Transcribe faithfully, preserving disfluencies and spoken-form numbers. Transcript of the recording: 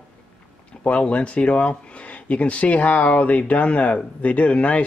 Boiled linseed oil. You can see how they've done the, they did a nice